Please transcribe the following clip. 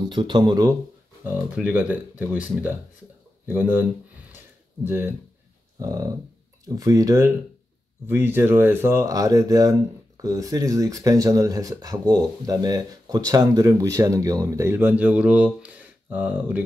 두 term으로 분리가 되고 있습니다. 이거는 이제 V를 V0에서 R에 대한 그 series expansion을 하고 그다음에 고차항들을 무시하는 경우입니다. 일반적으로 우리.